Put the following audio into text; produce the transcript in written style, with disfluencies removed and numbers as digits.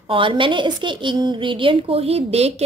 और मैंने इसके इंग्रेडिएंट को ही देख के